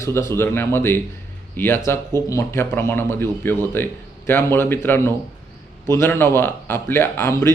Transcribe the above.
सुद्धा सुधारण्यामध्ये याचा खूप मोठ्या प्रमाणामध्ये उपयोग होत आहे. त्यामुळं मित्रांनो, पुनर्नवा आपल्या आमरी.